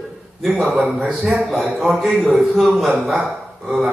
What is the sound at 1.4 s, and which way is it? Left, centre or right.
A man's voice, centre.